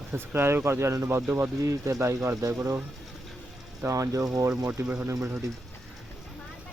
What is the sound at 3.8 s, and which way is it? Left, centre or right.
Speech, right.